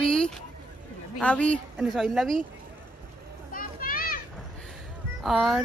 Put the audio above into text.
आवी, सॉरी लवी। और।